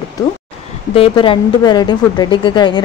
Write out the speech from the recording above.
കൊടുത്തു. ഇതേ ഇപ്പോൾ രണ്ടുപേരുടെയും ഫുഡ് അടിയൊക്കെ കഴിഞ്ഞ്.